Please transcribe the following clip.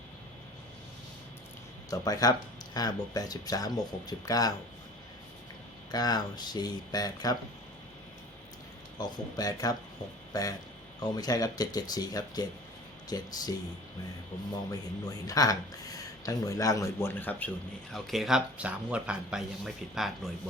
ต่อไปครับ5บวก8 13บวก6 19 9 4 8 ครับ ออก 68 ครับ 68โอ้ไม่ใช่ครับ 774 ครับ 7 7 4แหมผมมองไปเห็นหน่วยล่าง ทั้งหน่วยล่างหน่วยบนนะครับสูตรนี้โอเคครับ3งวดผ่านไปยังไม่ผิดพลาดหน่วยบน